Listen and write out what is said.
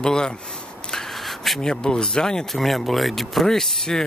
Была... В общем, я был занят, у меня была депрессия.